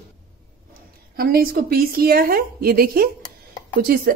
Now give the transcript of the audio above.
हमने इसको पीस लिया है, ये देखिए कुछ इस।